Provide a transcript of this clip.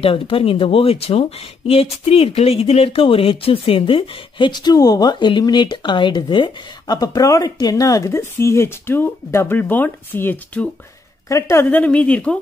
ஆகுது பாருங்க. இந்த OHும் H3 இருக்குல்ல, இதுல இருக்க ஒரு Hும் சேர்ந்து H2Oவா எலிமினேட் ஆயிடுது. அப்ப ப்ராடக்ட் என்ன ஆகுது? CH2 double bond CH2. கரெக்டா அதுதானே மீதி இருக்கும்.